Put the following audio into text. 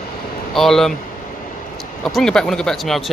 I'll bring it back when I get back to my hotel.